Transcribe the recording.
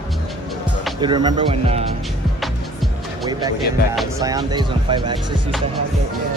You remember when way back in Scion days when 5 Axis used to have it?